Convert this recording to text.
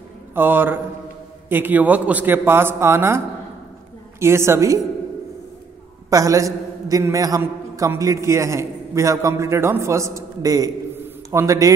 और एक युवक उसके पास आना, ये सभी पहले दिन में हम कंप्लीट किए हैं। We have completed on first day. On the day.